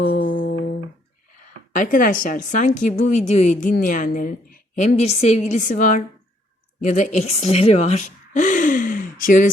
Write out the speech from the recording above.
Arkadaşlar, sanki bu videoyu dinleyenlerin hem bir sevgilisi var ya da eksleri var. Şöyle.